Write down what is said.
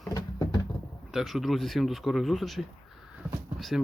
Так що, друзі, всім до скорих зустрічей. Всім.